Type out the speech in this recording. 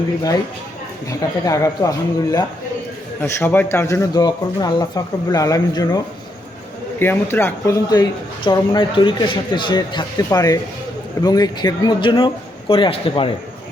ভাই ঢাকা থেকে আগত, আলহামদুলিল্লাহ। সবাই তার জন্য দোয়া করবেন, আল্লাহ পাক রব্বুল আলামিন যেন কিয়ামতের আগ পর্যন্ত এই চরমোনাই তরিকার সাথে সে থাকতে পারে এবং এই খেদমত যেন করে আসতে পারে।